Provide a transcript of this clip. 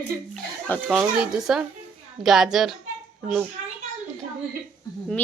અથાણું લીધું છે ગાજરનું.